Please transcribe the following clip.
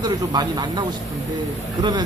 좀 많이 만나고 싶은데 그러면.